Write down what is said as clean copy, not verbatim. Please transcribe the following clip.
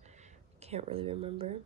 Can't really remember.